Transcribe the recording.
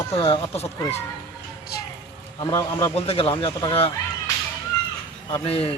আত্মসাৎ করেছে। আমরা বলতে গেলাম যে এত টাকা আপনি।